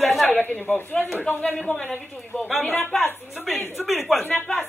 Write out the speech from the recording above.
Nayo lakini mbovu. Siwezi nikaongea mimi kwamba na vitu vibovu. Mama, Nina pasi. Subiri, subiri kwanza. Nina pasi.